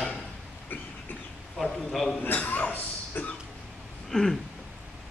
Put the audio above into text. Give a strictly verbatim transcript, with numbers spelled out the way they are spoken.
For two thousand plus.